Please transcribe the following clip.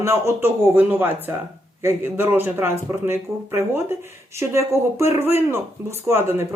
На отого винуватця дорожньо-транспортної пригоди, щодо якого первинно був складений.